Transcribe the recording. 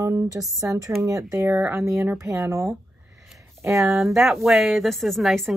Just centering it there on the inner panel. And that way this is nice and